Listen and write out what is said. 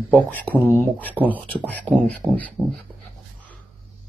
باك وشكون أمك وشكون أختك وشكون شكون شكون شكون.